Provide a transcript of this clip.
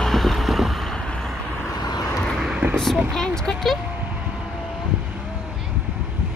Swap hands quickly.